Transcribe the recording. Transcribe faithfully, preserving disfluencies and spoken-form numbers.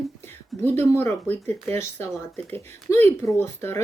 Будемо робити теж салатики. Ну і просто.